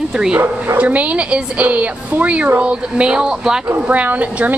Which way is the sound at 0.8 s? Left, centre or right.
Right.